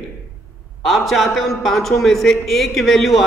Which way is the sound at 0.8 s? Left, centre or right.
Centre.